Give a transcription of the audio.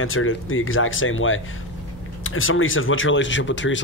Answered it the exact same way. If somebody says, "What's your relationship with Theresa